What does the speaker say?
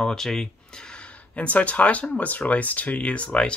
And so Titan was released 2 years later.